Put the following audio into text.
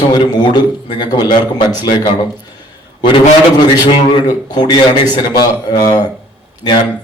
ഒരു മൂഡ് നിങ്ങൾക്ക് എല്ലാവർക്കും മനസ്സിലായി കാണും. ഒരുപാട് പ്രതീക്ഷകളോട് കൂടിയാണ് ഈ സിനിമ ഞാൻ.